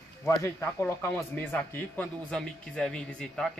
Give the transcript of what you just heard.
Vou ajeitar, colocar umas mesas aqui, quando os amigos quiserem vir visitar.